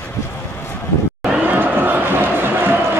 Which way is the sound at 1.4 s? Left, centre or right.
Right.